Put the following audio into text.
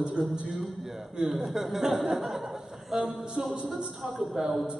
It's Earth 2? Yeah. Yeah. So let's talk about